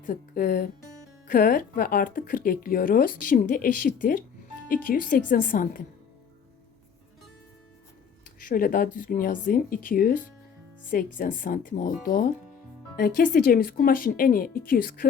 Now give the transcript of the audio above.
40 ve artı 40 ekliyoruz. Şimdi eşittir 280 santim. Şöyle daha düzgün yazayım. 280 santim oldu. Keseceğimiz kumaşın eni 240.